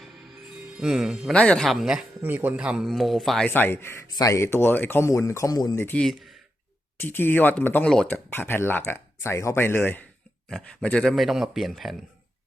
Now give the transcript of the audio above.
มันน่าจะทำนะ มีคนทำโมไฟล์ใส่ตัวไอ้ข้อมูลในที่ว่ามันต้องโหลดจากแผ่นหลักอะใส่เข้าไปเลย นะมันจะได้ไม่ต้องมาเปลี่ยนแผ่น